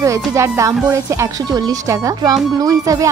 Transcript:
রয়েছে, যার দাম পড়েছে 140 টাকা। স্ট্রং গ্লু হিসাবে।